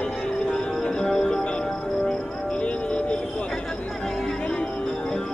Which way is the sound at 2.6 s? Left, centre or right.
Left.